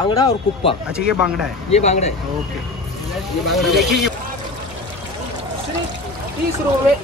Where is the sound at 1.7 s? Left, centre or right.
Centre.